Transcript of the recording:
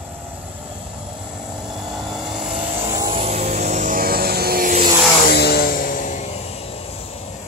(no speech)